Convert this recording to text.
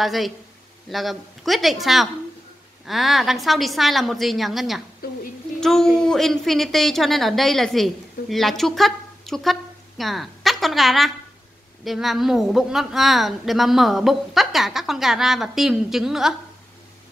Gì? Là quyết định sao? À, đằng sau decide là một gì nhỉ Ngân nhỉ? To infinitive, cho nên ở đây là gì? Là to cut, to cut, cắt con gà ra để mà mổ bụng nó, để mà mở bụng tất cả các con gà ra và tìm trứng nữa.